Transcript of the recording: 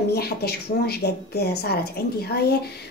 حتى تشوفون شقد صارت عندي هاي.